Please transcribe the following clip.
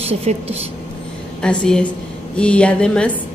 Efectos. Así es. Y además,